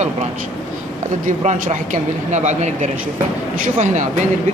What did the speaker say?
Branch. هذا ال deep branch راح يكمل هنا، بعد ما نقدر نشوفه، نشوفه هنا بين ال.